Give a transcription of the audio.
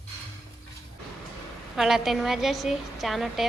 3:30 વાગ્યા છે, ચાનો ટાઈમ.